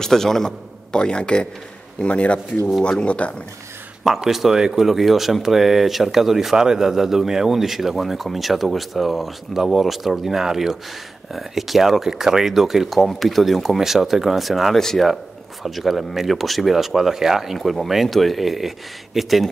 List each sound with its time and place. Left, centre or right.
0.0 s a man's voice: centre
0.9 s a man's voice: left
4.0 s speech: centre
4.8 s speech: centre
14.8 s a man's voice: centre
15.6 s speech: centre
17.6 s speech: centre